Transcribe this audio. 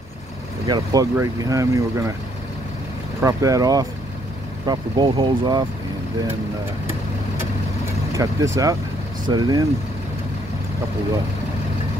I got a plug right behind me. We're gonna prop that off, prop the bolt holes off, and then cut this out, set it in. A couple of